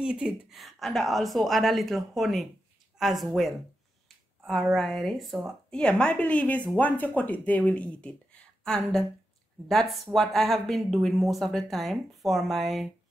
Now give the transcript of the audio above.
Eat it. And I also add a little honey as well. Alrighty, so yeah, my belief is once you cut it, they will eat it. And that's what I have been doing most of the time for my